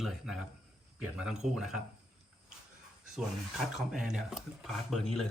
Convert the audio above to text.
เลยนะครับ เปลี่ยนมาทั้งคู่นะครับ ส่วนคลัตช์คอมแอร์เนี่ย part เบอร์นี้เลย